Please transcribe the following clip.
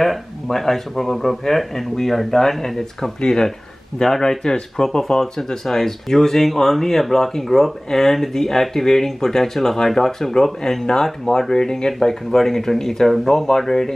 My isopropyl group here, and we are done, and it's completed. That right there is propofol synthesized using only a blocking group and the activating potential of hydroxyl group, and not moderating it by converting it to an ether. No moderating.